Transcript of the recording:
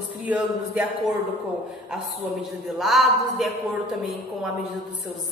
Triângulos de acordo com a sua medida de lados, de acordo também com a medida dos seus